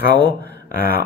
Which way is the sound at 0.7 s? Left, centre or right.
Left.